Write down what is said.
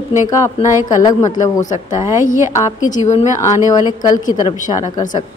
का अपना एक अलग मतलब हो सकता है। ये आपके जीवन में आने वाले कल की तरफ इशारा कर सकता।